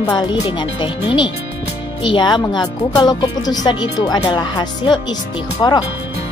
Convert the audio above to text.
Kembali dengan Teh Nining. Ia mengaku kalau keputusan itu adalah hasil istikharah.